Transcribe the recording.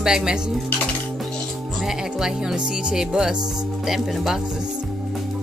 Back, Matthew. Matt act like he on the CTA bus, stamping the boxes.